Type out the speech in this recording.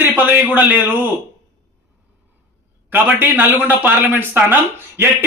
పదవి కూడా లేదు. కాబట్టి నల్గొండ పార్లమెంట్ స్థానం ఎట్టి